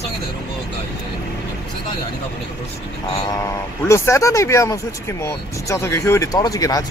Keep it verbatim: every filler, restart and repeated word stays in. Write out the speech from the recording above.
성이나 이런 거가 이제 이게 뭐 세단이 아니다 보니까 그럴 수 있는데. 아, 물론 세단에 비하면 솔직히 뭐 뒷좌석의 효율이 떨어지긴 하지.